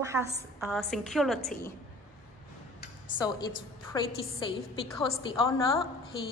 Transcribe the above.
Has security, so it's pretty safe because the owner, he